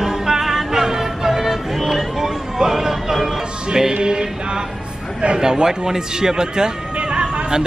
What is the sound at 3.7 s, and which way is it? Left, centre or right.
Music, right.